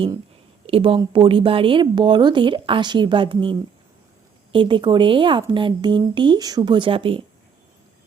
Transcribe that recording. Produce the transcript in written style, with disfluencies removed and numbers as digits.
এবং পরিবারের বড়দের আশীর্বাদ নিন। এতে করে আপনার দিনটি শুভ যাবে।